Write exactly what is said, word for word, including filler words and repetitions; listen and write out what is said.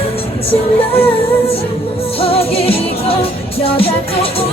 속이고 여자도.